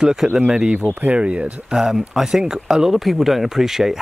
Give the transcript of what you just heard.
Look at the medieval period. I think a lot of people don't appreciate